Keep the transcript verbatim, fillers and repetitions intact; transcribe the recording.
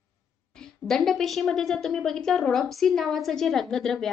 दंडपेशीमध्ये जर तुम्ही बघितलं, रोडॉप्सिन नावाचं जे रंगद्रव्य.